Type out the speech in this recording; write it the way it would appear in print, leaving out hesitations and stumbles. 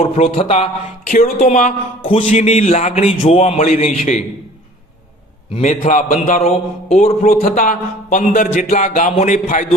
Overflow થતા ખેડૂતોમાં ખુશીની લાગણી જોવા મળી રહી છે. મેથળા બંધારો ઓવરફ્લો થતા 15 જેટલા ગામોને ફાયદો.